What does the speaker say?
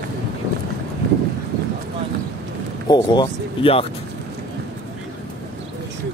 Ого, яхт.